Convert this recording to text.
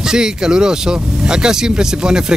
Sí, caluroso. Acá siempre se pone fresco.